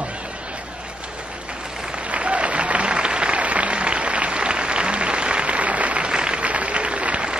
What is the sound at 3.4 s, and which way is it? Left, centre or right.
Applause, right.